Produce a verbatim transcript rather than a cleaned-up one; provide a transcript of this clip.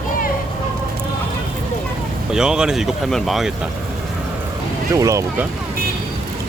영화관에서 이거 팔면 망하겠다. 좀 올라가 볼까?